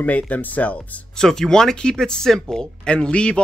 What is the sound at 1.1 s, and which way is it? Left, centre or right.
Speech, centre.